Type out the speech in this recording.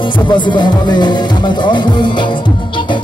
Spasî bi hevalê Mehmet Akgül.